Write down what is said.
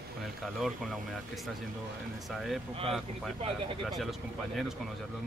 Con el calor, con la humedad que está haciendo en esta época, acoplarse a los compañeros, conocerlos.